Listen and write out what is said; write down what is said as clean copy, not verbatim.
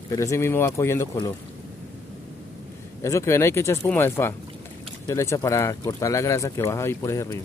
Pero ese mismo va cogiendo color. Eso que ven ahí que echa espuma es fa. Se le echa para cortar la grasa que baja ahí por ese río.